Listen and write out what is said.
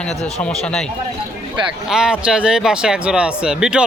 সমস্যা নাই। আচ্ছা, যে এই পাশে এক জোড়া আছে বিটল।